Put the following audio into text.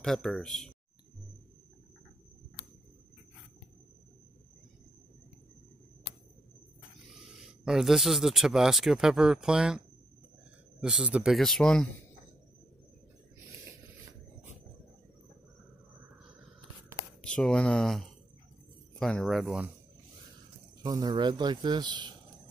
Peppers. Alright, this is the Tabasco pepper plant. This is the biggest one. So when find a red one. So when they're red like this,